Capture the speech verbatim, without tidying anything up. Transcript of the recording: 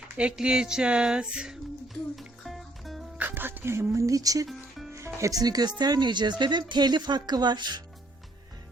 Ekleyeceğiz. Dur, kapat. Kapatmayayım mı? Niçin? Hepsini göstermeyeceğiz bebeğim. Telif hakkı var.